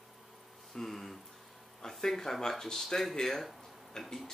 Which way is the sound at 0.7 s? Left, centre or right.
Centre.